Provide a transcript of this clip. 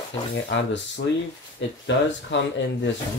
Taking it out of the sleeve, it does come in this